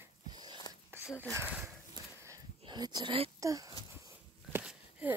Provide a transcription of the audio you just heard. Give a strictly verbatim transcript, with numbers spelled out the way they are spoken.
Passata una mezz'oretta. E